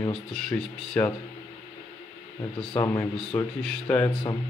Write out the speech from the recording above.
96-50. Это самый высокий считается.